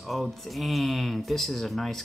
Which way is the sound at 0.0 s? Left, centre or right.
Centre.